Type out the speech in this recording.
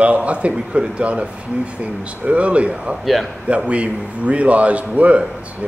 Well, I think we could have done a few things earlier that we realised worked. You